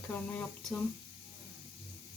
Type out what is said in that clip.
Makarna yaptım.